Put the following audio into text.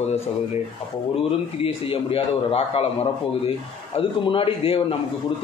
சகோதரே, அப்போ ஒருவரும் கிரியை செய்ய முடியாத ஒரு ராக்காலம் வரப்போகுது. அதுக்கு முன்னாடி தேவன் நமக்கு கொடுத்து.